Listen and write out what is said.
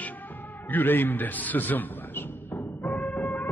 Yüreğimde sızım var.